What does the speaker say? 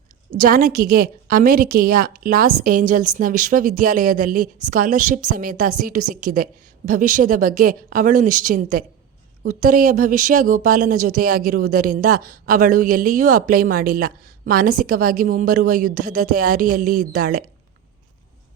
ಜಾನಕಿಗೆ ಅಮೆರಿಕೆಯ loss ಏಂಜಲ್ಸ್ನ ವಿಶ್ವವಿದ್ಯಾಲಯದಲ್ಲಿ scholarship ಸಮೇತ seat ಸಿಕ್ಕಿದೆ. ಭವಿಷ್ಯದ ಬಗ್ಗೆ ಅವಳು ನಿಶ್ಚಿಂತೆ. ಉತ್ತರೆಯ ಭವಿಷ್ಯ ಗೋಪಾಲನ ಜೊತೆಯಾಗಿರುವುದರಿಂದ ಅವಳು ಎಲ್ಲಿಯೂ ಅಪ್ಲೈ ಮಾಡಿಲ್ಲ. ಮಾನಸಿಕವಾಗಿ ಮುಂಬರುವ ಯುದ್ಧದ ತಯಾರಿಯಲ್ಲಿ ಇದ್ದಾಳೆ.